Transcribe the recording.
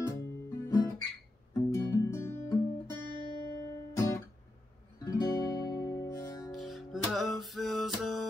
Love feels so.